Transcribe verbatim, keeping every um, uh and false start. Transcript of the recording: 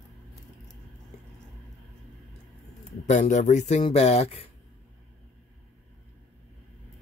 Bend everything back.